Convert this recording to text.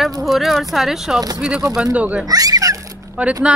हो रहे और सारे शॉप्स भी देखो बंद हो गए और इतना।